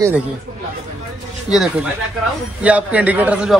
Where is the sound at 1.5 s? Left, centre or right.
Centre.